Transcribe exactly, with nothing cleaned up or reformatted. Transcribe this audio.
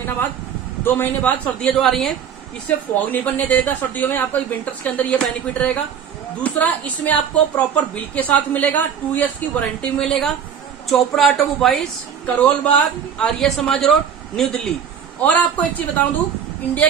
महीना बाद, दो महीने बाद सर्दियां जो आ रही हैं, इससे फॉग नहीं बनने देगा सर्दियों में, आपको विंटर्स के अंदर ये बेनिफिट रहेगा। दूसरा, इसमें आपको प्रॉपर बिल के साथ मिलेगा, टू इयर्स की वारंटी मिलेगा। Chopra automobiles, Karol Bagh, Arya Samaj road, new Delhi. और आपको एक चीज बता दूं, इंडिया।